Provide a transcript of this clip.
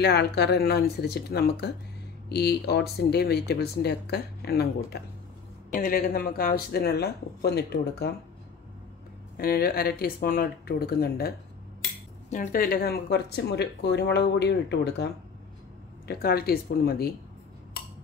ആൾക്കാരുടെ എണ്ണം അനുസരിച്ചിട്ട് നമുക്ക് ഈ ഓട്സിന്റെയും വെജിറ്റബിൾസിന്റെയും ഒക്കെ എണ്ണം കൂട്ടാം. ഇതിലേക്ക് നമുക്ക് ആവശ്യത്തിനുള്ള ഉപ്പൊന്നിട്ട് കൊടുക്കാം. ഞാനൊരു അര ടീസ്പൂണോട് ഇട്ട് കൊടുക്കുന്നുണ്ട്. അടുത്ത ഇതിലേക്ക് നമുക്ക് കുറച്ച് കുരുമുളക് പൊടിയും ഇട്ട് കൊടുക്കാം. ഒരു കാൽ ടീസ്പൂൺ മതി.